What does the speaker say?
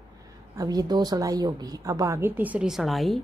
अब ये दो सिलाई होगी। अब आ गई तीसरी सिलाई।